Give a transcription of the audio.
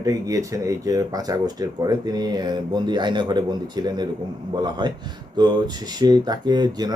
গিয়েছেন এই যে 5 আগস্টের পরে তিনি বন্দি, আয়নাঘরে বন্দি ছিলেন এরকম বলা হয়। তো সে তাকে।